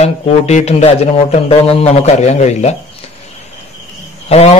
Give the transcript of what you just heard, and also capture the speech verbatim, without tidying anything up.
കൂട്ടിയിട്ടുണ്ട്, അജിനോമോട്ടോ ഉണ്ടോന്നൊന്നും നമുക്കറിയാൻ കഴിയില്ല. അപ്പോൾ.